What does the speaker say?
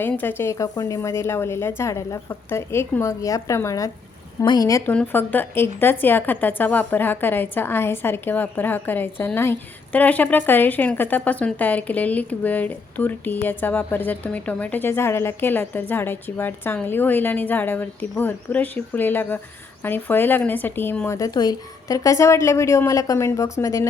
इंचाच्या एका कुंडीमध्ये लावलेल्या झाडाला फक्त एक मग या प्रमाणात महिन्यातून फक्त एकदाच या खताचा वापर हा करायचा आहे, सारखे वापर हा करायचा नाही. तर अशा प्रकारे शेणखतापासून तयार केलेले लिक्विड तुरटी याचा वापर जर तुम्ही टोमॅटोच्या झाडाला केला तर झाडाची वाढ चांगली होईल आणि झाडावरती भरपूर अशी फुले आणि फळे लागण्यासाठी मदत होईल. तर कसं वाटलं व्हिडिओ मला कमेंट बॉक्समध्ये.